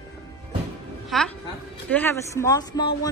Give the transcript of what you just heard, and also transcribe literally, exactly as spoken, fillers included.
Huh? Huh? Do you have a small, small one?